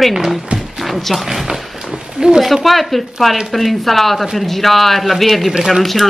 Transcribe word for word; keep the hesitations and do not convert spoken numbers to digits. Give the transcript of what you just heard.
Prendi, mangia. Due. Questo qua è per fare per l'insalata, per girarla, verdi, perché non c'erano.